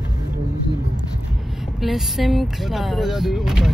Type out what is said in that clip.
Blessing class.